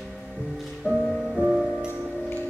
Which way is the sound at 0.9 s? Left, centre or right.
Left.